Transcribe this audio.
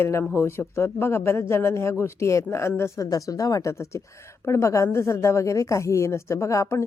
परिणाम होऊ शकतो. बघा, बऱ्याच जणांना ह्या गोष्टी आहेत ना अंधश्रद्धासुद्धा वाटत असतील, पण बघा अंधश्रद्धा वगैरे काहीही नसतं. बघा, आपण.